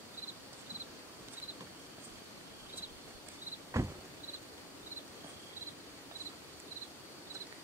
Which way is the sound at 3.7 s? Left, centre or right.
Right.